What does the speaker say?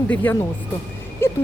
90. І тут.